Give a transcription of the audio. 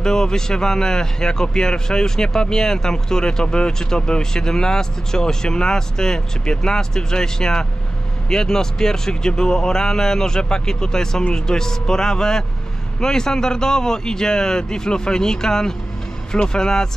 Było wysiewane jako pierwsze, już nie pamiętam, który to był, czy to był 17, czy 18, czy 15 września. Jedno z pierwszych, gdzie było orane, no rzepaki tutaj są już dość sporawe. No i standardowo idzie diflufenikan, flufenac.